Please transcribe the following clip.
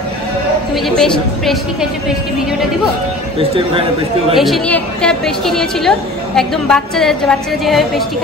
তুমি যে পেস্ট্রি খেয়েছো, পেস্ট্রি ভিডিওটা দিব? এসে নিয়ে একটা পেস্ট্রি নিয়েছিল, একদম বাচ্চারা যেভাবে পেস্ট্রি।